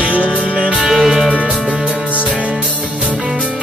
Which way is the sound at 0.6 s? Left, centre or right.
Right.